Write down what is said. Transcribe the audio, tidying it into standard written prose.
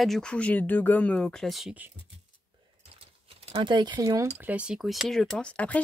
Là, du coup, j'ai deux gommes classiques. Un taille-crayon classique aussi, je pense. Après,